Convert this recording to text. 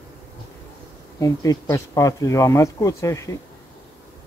Un pic pe spatele la mătcuță și.